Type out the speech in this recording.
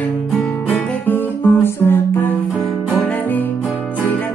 Le pedimos la paz con la leche y la